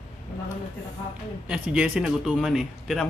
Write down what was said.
Wala ka natira kapon. Eh, si Jessie nagutuman eh. Tira.